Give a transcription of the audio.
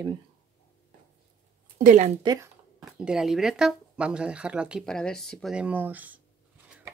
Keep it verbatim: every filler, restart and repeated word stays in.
Delantera de la libreta. Vamos a dejarlo aquí para ver si podemos.